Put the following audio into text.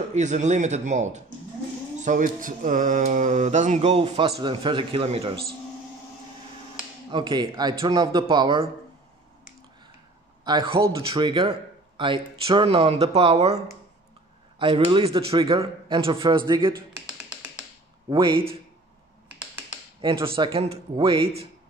Is in limited mode, so it doesn't go faster than 30 kilometers. Okay, I turn off the power, I hold the trigger, I turn on the power, I release the trigger, enter first digit, wait, enter second, wait.